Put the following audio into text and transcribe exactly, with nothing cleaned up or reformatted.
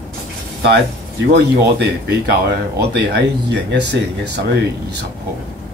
但係如果以我哋嚟比較咧，我哋喺二零一四年嘅十一月二十號。